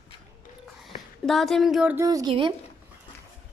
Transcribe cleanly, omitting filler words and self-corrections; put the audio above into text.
Daha demin gördüğünüz gibi.